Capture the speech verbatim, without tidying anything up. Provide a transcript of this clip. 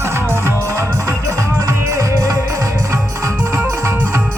વર તેજપાલે.